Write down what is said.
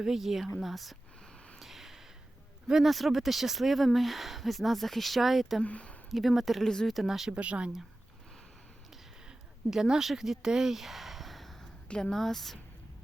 Ви є у нас. Ви нас робите щасливими, ви нас захищаєте і ви матеріалізуєте наші бажання. Для наших дітей, для нас.